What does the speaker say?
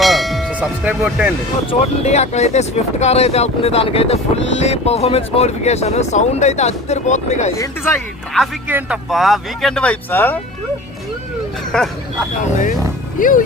So subscribe కొట్టేయండి. చూడండి, అక్కడైతే స్విఫ్ట్ కార్ అయితే వెళ్తుంది. దానికైతే fully performance modification, sound అయితే అద్దరిపోతుంది guys. ఏంటి సార్ ఈ ట్రాఫిక్ ఏంటబ్బా, వీకెండ్ వైబ్సా?